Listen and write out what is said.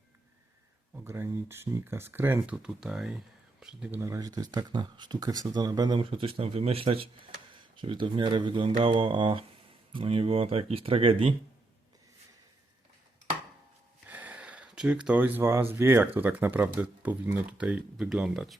ogranicznika skrętu tutaj. Przedniego na razie to jest tak na sztukę wsadzone. Będę musiał coś tam wymyśleć, żeby to w miarę wyglądało, a no nie było to jakiejś tragedii. Czy ktoś z Was wie, jak to tak naprawdę powinno tutaj wyglądać?